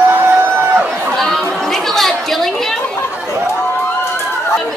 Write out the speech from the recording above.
Nicolette Gillingham.